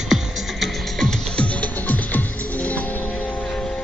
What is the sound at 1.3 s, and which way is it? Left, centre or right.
Music, left.